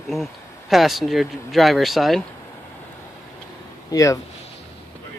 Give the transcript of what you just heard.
Passenger driver's side. You have